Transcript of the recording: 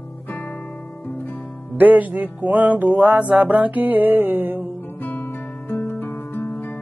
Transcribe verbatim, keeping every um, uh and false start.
Desde quando asa branca e eu.